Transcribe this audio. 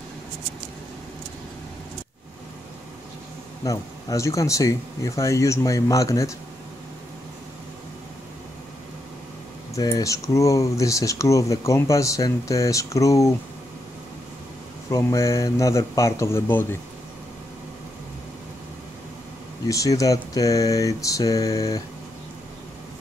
Now, as you can see, if I use my magnet, the screw, this is a screw of the compass and a screw from another part of the body. You see that it's